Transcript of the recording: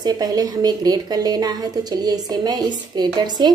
सबसे पहले हमें ग्रेट कर लेना है, तो चलिए इसे मैं इस ग्रेटर से।